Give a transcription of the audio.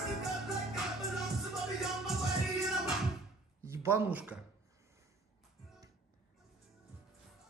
Ебанушка.